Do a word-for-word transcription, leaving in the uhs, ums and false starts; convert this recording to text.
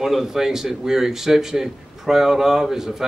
One of the things that we're exceptionally proud of is the fact